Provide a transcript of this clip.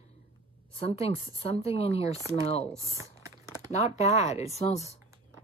Something in here smells. Not bad. It smells.